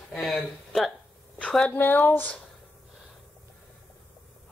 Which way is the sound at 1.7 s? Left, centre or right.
Left.